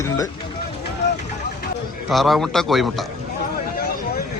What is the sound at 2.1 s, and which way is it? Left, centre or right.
A man's voice, centre.